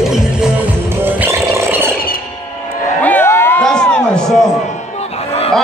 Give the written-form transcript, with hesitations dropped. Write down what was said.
That's not my song.